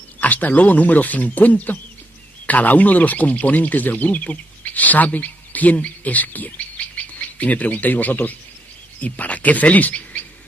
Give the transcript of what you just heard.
Hasta el lobo número 50, cada uno de los componentes del grupo sabe quién es quién. Y me preguntéis vosotros, ¿y para qué Félix?